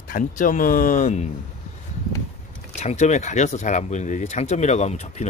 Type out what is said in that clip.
단점은 장점에 가려서 잘 안 보이는데, 이게 장점이라고 하면 접히는.